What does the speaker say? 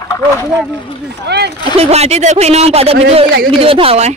ꯑꯩꯈꯣꯏ ꯒꯨꯍꯥꯇꯤꯗ ꯑꯩꯈꯣꯏ ꯏꯅꯥꯎꯅꯨꯄꯥꯗ ꯚꯤꯗꯤꯑꯣ ꯊꯥꯎ ꯍꯥꯏ꯫